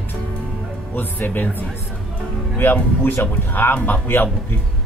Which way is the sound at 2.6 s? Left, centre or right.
Left.